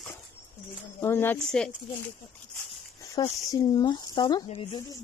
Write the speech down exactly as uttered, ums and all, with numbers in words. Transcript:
On a accès facilement. Pardon? Il y avait deux.